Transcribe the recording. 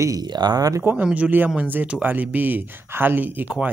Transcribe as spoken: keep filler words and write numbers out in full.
Alikuwa amemjulia mwenzetu Ali B hali ikoaje.